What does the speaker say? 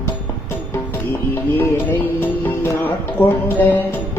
சிறியேனை ஆட்கொண்ட.